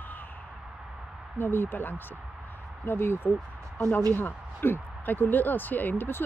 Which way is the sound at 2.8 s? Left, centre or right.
Left.